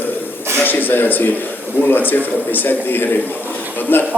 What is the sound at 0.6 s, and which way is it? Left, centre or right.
A man's voice, left.